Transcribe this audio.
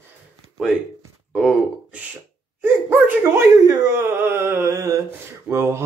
Wait. Oh, Mark Chicken, why are you here? Well,